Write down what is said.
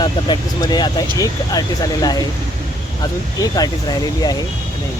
आता प्रॅक्टिसमध्ये आता एक आर्टिस्ट आलेला आहे, अजून एक आर्टिस्ट राहिलेली आहे आणि.